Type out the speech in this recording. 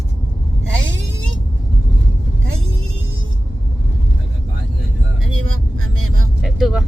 ไอ้ ไปไปเรื่อยเด้อ อันนี้บ่มาแม่บ่ ใส่ตู้บ่